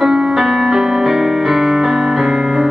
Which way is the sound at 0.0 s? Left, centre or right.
Centre.